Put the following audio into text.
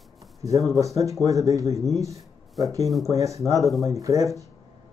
Fizemos bastante coisa desde o início. Para quem não conhece nada do Minecraft,